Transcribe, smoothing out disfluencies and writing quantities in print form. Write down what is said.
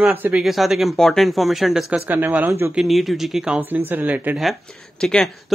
मैं आप सभी के साथ एक important information discuss करने वाला हूं जो कि नीट यूजी की काउंसलिंग से रिलेटेड है, ठीक है। तो